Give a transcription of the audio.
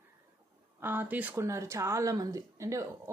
తీసుకున్నారు చాలామంది. అంటే.